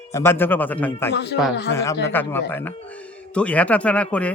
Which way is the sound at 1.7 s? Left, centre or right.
Centre.